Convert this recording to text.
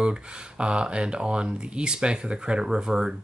Road and on the east bank of the Credit River.